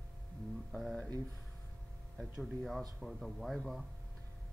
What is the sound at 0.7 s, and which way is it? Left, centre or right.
Speech, centre.